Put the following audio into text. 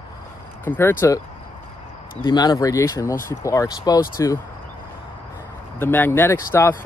Compared to the amount of radiation most people are exposed to, the magnetic stuff